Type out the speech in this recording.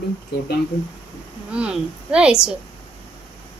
చూడటానికి. రైస్.